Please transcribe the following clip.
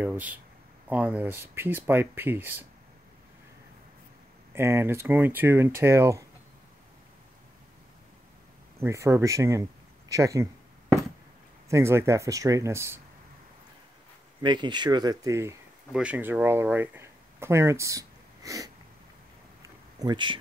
On this piece by piece, and it's going to entail refurbishing and checking things like that for straightness, making sure that the bushings are all the right clearance, which